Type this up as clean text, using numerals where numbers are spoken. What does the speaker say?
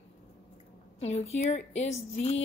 Here is the